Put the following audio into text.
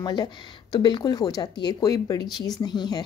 है, तो बिल्कुल हो जाती है, कोई बड़ी चीज़ नहीं है।